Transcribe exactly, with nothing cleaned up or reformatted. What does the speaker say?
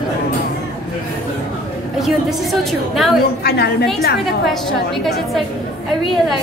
Ayun, this is so true. Now, Yung annulment lang. thanks For the question because it's like, I realized.